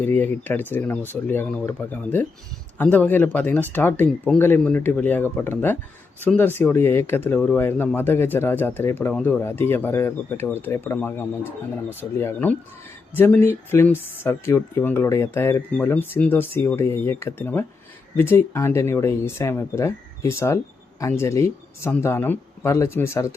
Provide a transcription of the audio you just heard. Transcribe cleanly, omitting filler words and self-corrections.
பெரிய ஹிட் அடிச்சிருக்கு நம்ம சொல்லியாகணும் ஒரு பக்கம் வந்து. அந்த வகையில் பார்த்தீங்கன்னா ஸ்டார்டிங் பொங்கலை முன்னிட்டு வெளியாகப்பட்டிருந்த சுந்தர்சியோடைய இயக்கத்தில் உருவாயிருந்த மதகஜ ராஜா திரைப்படம் வந்து ஒரு அதிக வரவேற்பு பெற்ற ஒரு திரைப்படமாக அமைஞ்சிருந்தாங்க நம்ம சொல்லியாகணும். ஜெமினி ஃபிலிம்ஸ் சர்க்கியூட் இவங்களுடைய தயாரிப்பு மூலம் சுந்தர்சியோடைய இயக்கத்தினவ விஜய் ஆண்டனியுடைய இசையமைப்பில் விஷால், அஞ்சலி, சந்தானம், வரலட்சுமி சரத்.